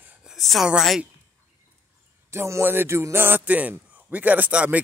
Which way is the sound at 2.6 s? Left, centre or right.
Right.